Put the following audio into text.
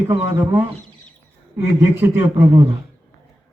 వాదము, ఈ దీక్షితీయ ప్రబోధ.